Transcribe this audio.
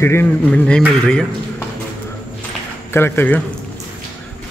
सीढ़ी नहीं मिल रही है, क्या लगता है भैया?